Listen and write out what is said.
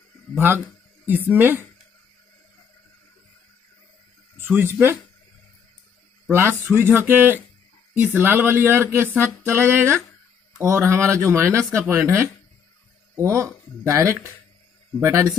भाग इसमें स्विच पे प्लस स्विच होके इस लाल वाली वायर के साथ चला जाएगा और हमारा जो माइनस का पॉइंट है वो डायरेक्ट बैटरी से।